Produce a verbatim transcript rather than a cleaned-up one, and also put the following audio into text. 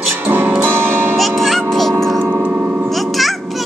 The topic. The topic.